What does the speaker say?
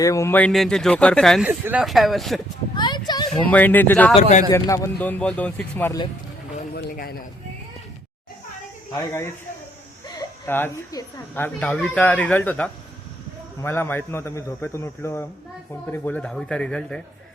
हे Mumbai इंडियनचे joker fans. तुला काय बोलतो? मुंबई इंडियनचे जोकर फॅन्स, यांना आपण दोन बॉल दोन सिक्स मारले. दोन बोलले काय नाही. हाय गाईस, आज 10वीचा रिझल्ट होता. मला माहीत नव्हतं. मी झोपेतून उठलो, कोणतरी बोललं 10वीचा रिझल्ट आहे.